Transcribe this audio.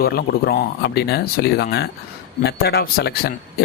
வரலும் கொடுக்குறோம் அப்படின்னு சொல்லியிருக்காங்க. Method of selection.